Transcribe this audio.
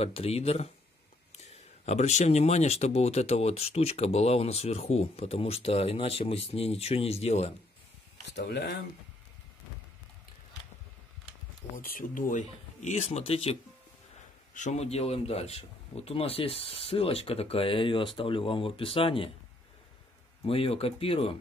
Картридер. Обращаем внимание, чтобы вот эта вот штучка была у нас вверху, потому что иначе мы с ней ничего не сделаем. Вставляем вот сюда. И смотрите, что мы делаем дальше. Вот у нас есть ссылочка такая, я ее оставлю вам в описании. Мы ее копируем.